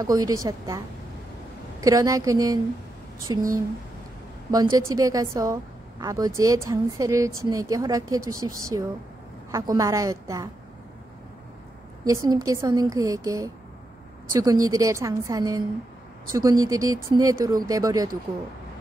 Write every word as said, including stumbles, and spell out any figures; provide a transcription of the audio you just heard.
하고 이르셨다. 그러나 그는 주님, 먼저 집에 가서 아버지의 장사를 지내게 허락해 주십시오 하고 말하였다. 예수님께서는 그에게 죽은 이들의 장사는 죽은 이들이 지내도록 내버려두고